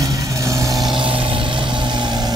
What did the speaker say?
(no speech)